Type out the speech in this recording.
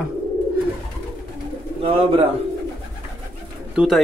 Dobra. Tutaj.